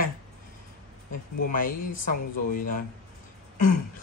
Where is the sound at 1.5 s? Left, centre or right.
Left.